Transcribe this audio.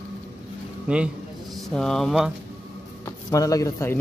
Nih sama mana lagi rata ini?